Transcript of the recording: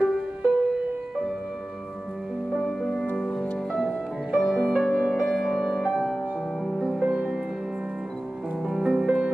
(no speech)